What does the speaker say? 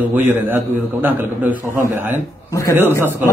Way yareed aad u yareed, gabdhahan kale gabdhaha roon bay ahaayeen. Marka iyaduna saas oo kale.